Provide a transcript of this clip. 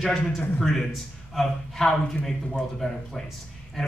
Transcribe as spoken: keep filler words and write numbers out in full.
Judgment of prudence of how we can make the world a better place. And